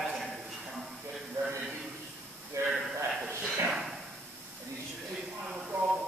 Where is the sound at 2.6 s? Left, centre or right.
Right.